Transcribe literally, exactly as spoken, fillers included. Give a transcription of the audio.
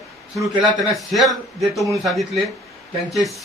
सुरू केला. त्यांना शेअर देतो म्हणून सांगितले. त्यांचे.